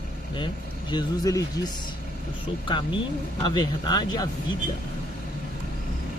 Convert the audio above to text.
Né? Jesus, ele disse: eu sou o caminho, a verdade e a vida.